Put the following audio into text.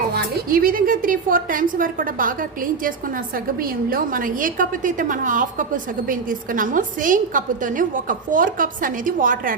ఈ విధంగా 3-4 టైమ్స్ వరకు కూడా బాగా క్లీన్ చేసుకున్న సగ్గుబియ్యంలో మనం ఏ కప్పుతో అయితే మనం హాఫ్ కప్పు సగ్గుబియ్యం తీసుకున్నామో సేమ్ కప్పుతోనే ఒక 4 కప్స్ అనేది వాటర్ యాడ్.